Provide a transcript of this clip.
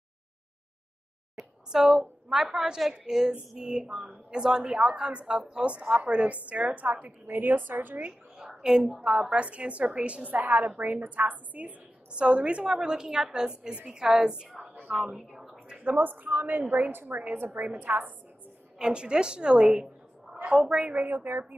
So my project is on the outcomes of post-operative stereotactic radiosurgery in breast cancer patients that had a brain metastases. So the reason why we're looking at this is because the most common brain tumor is a brain metastasis. And traditionally, whole brain radiotherapy